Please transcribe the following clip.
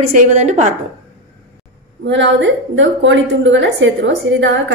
செய்வதென்று பார்ப்போம். முதலாவது இந்த கோழி துண்டுகளை சேர்த்துருவோம். சிறிதாக.